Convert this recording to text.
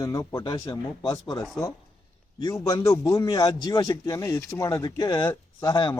Potassium, phosphorus ಇವು ಬಂದು ಭೂಮಿಯ ಜೀವಶಕ್ತಿಯನ್ನು ಹೆಚ್ಚು ಮಾಡೋದಕ್ಕೆ ಸಹಾಯ.